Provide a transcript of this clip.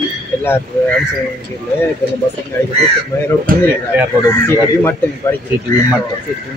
எல்லா அனுசரணை இப்போ இந்த பஸ்ஸுக்கு அடிக்கடி ரோடு தந்திருக்கிறார். ஏர்போர்ட். சிடிபி மட்டும் படிக்கிறது. சிடிபி மட்டும். சிடிபி.